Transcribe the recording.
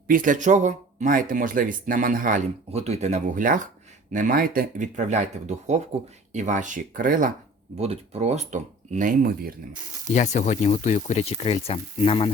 Після чого маєте можливість на мангалі, готуйте на вуглях, не маєте, відправляйте в духовку, і ваші крила будуть просто неймовірними. Я сьогодні готую курячі крильця на мангалі.